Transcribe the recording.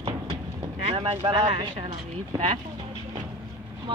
Ne menj bele a vízbe.